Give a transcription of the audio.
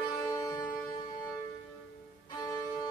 (no speech)